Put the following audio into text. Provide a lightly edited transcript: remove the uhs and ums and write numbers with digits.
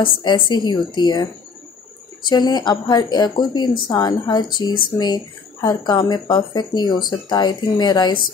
बस ऐसे ही होती है। चलें, अब हर कोई भी इंसान हर चीज़ में, हर काम में परफेक्ट नहीं हो सकता। I think मैं राइस।